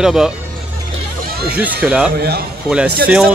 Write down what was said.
Là-bas, jusque là, pour la séance.